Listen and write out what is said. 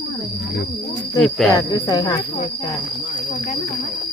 ลืม เลข 8 ด้วยใส่ค่ะเลข8